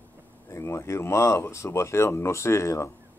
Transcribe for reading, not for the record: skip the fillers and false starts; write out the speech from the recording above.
Ikma̱ hirma sobalhiya nosi hina.